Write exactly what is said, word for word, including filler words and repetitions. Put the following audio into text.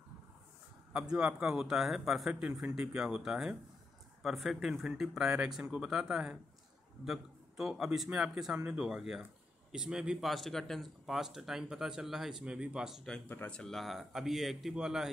अब जो आपका होता है परफेक्ट इन्फिनिटिव, क्या होता है? Perfect infinitive prior action को बताता है। द तो अब इसमें आपके सामने दो आ गया, इसमें भी पास्ट का tense, past time पता चल रहा है, इसमें भी पास्ट टाइम पता चल रहा है। अब ये एक्टिव वाला है।